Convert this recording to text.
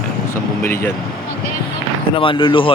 Ayan, kung saan bumili dyan. Ito naman luluhod.